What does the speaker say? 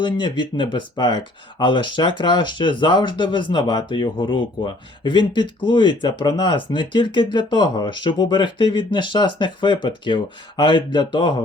Від небезпек, але ще краще завжди визнавати його руку. Він піклується про нас не тільки для того, щоб уберегти від нещасних випадків, а й для того,